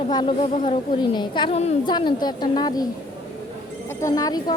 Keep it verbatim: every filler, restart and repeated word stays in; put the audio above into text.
ভালো ব্যবহারও করি নাই, কারণ জানেন তো একটা নারী একটা নারী।